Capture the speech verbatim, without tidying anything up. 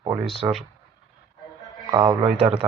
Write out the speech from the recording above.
ಪೊಲೀಸರು ಕಾವಲು ಇದ್ದಾರೆ.